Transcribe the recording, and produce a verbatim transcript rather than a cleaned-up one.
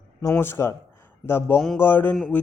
নমস্কার, the Bong Garden with.